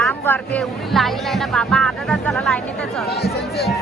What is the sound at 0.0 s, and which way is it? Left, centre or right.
Speech, centre.